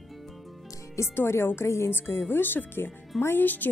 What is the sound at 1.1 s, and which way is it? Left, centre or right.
Speech, left.